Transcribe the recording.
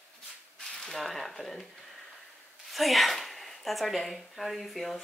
Not happening. So yeah, that's our day. How do you feel?